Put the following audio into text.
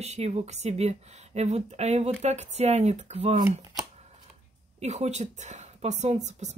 Его к себе, а его так тянет к вам и хочет по солнцу посмотреть.